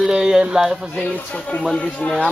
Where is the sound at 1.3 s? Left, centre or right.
Centre.